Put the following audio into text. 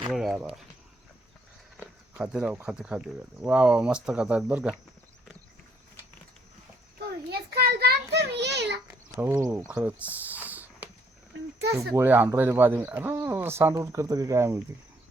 बघा आता, खाते राव, खाते खाते खाते. वा वा, मस्त खातायत बरं का. हेच खायला जात तुम्ही यायला. हो, खरंच. ते गोळे हाणून राहिले बाद. अरे, सांडून करतं की काय माहिती.